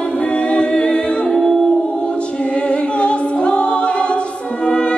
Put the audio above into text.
Лучей.